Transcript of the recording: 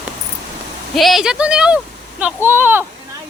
हे याच्यातून येऊ नको.